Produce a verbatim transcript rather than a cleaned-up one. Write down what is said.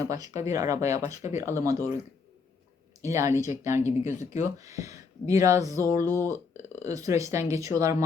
Başka bir arabaya, başka bir alıma doğru ilerleyecekler gibi gözüküyor. Biraz zorlu süreçten geçiyorlar.